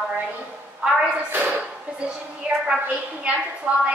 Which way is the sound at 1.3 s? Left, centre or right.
Right.